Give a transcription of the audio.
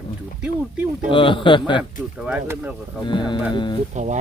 จุดติ้วติ้วติ้วขึ้นมาจุดถวายเพิ่นแล้วก็เขามาบ้าน จุดถวา